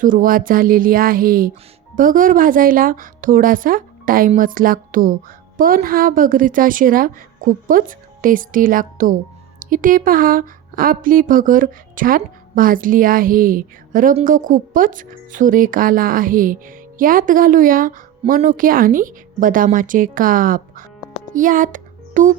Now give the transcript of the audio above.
सुरुवात झालेली आहे. भगर भाजायला थोडासा टाईमच लागतो, पण हा भगरीचा शिरा खूपच टेस्टी लागतो. इथे पहा, आपली भगर छान भाजली आहे, रंग खूपच सुरेख आला आहे. यात घालूया मनुके आणि बदामाचे काप. यात तूप.